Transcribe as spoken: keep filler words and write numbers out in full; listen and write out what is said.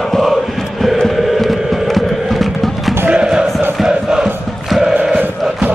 Bijela sam zvezda, zvezda.